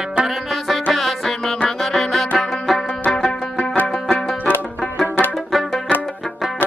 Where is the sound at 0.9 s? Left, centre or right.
Centre.